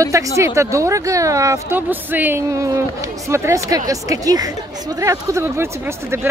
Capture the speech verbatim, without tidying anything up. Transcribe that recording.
Такси это дорого, а автобусы, смотря с, как, с каких, смотря откуда вы будете просто добираться.